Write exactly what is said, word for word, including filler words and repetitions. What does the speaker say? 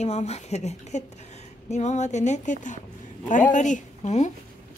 今まで寝てた。今まで寝てた。パリパリ。うん。